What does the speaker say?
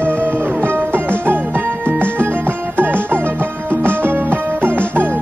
(no speech)